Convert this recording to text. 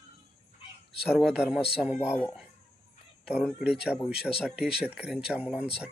सर्व धर्म समभाव तरुण पिढीच्या भविष्यासाठी, शेतकऱ्यांच्या मुलांसाठी.